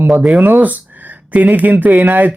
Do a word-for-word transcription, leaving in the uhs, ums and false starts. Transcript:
মোহাম্মদ ইউনুস, তিনি কিন্তু এনায়েত।